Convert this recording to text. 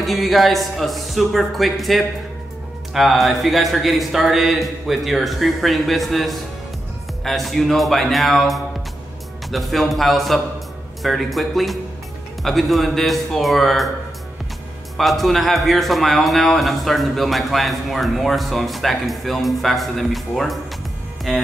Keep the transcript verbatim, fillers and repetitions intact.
Give you guys a super quick tip. Uh, if you guys are getting started with your screen printing business, as you know by now, the film piles up fairly quickly. I've been doing this for about two and a half years on my own now, and I'm starting to build my clients more and more, so I'm stacking film faster than before.